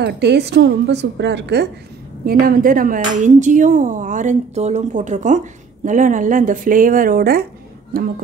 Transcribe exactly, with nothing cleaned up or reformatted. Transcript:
டேஸ்ட்டும் ரொம்ப சூப்பராக இருக்குது. ஏன்னா வந்து நம்ம இஞ்சியும் ஆரஞ்சு தோலும் போட்டிருக்கோம். நல்லா நல்லா அந்த ஃப்ளேவரோட நமக்கு.